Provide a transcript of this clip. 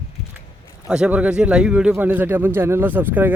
अशा प्रकारचे live video पाहण्यासाठी आपण चॅनलला सबस्क्राईब.